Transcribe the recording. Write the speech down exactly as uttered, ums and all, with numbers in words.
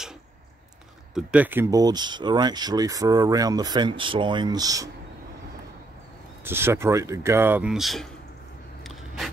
The decking boards are actually for around the fence lines to separate the gardens.